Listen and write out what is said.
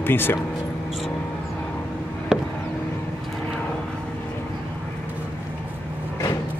Pincel.